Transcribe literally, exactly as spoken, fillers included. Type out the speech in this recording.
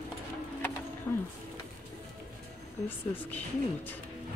Huh. This is cute.